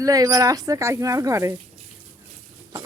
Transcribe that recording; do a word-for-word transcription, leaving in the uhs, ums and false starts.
এবার আসছে কাকিমার ঘরে।